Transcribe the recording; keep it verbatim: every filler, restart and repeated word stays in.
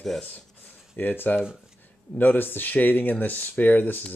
This. It's uh, notice the shading in this sphere. This is